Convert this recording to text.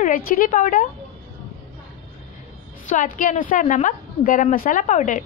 Red chilli powder, स्वाद के अनुसार नमक, गरम मसाला पाउडर।